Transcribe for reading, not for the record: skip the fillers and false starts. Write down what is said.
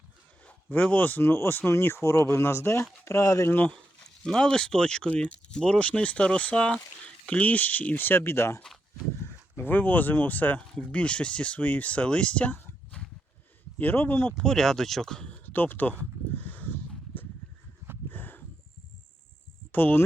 Вивозимо основні хвороби в нас де? Правильно, на листочкові. Борошниста роса, кліщ і вся біда. Вивозимо все в більшості своїй все листя і робимо порядочок. Тобто полуниця.